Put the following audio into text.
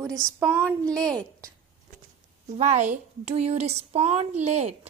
Respond late? Why do you respond late?